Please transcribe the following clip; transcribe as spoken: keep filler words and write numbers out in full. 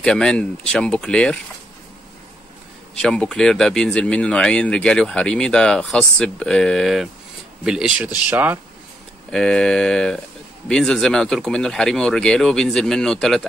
كمان شامبو كلير. شامبو كلير ده بينزل منه نوعين، رجالي وحريمي. ده خاص ب- آه، بالقشرة الشعر. آه، بينزل زي ما قلت لكم منه الحريمي والرجالي، وبينزل منه ثلاث.